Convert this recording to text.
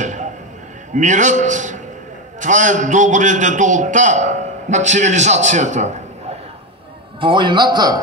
Мирът, това е добродетелта на цивилизацията. Войната.